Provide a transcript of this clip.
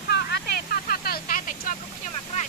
ថតអត់ទេថតទៅតែជាប់រូបខ្ញុំអាក្រក់។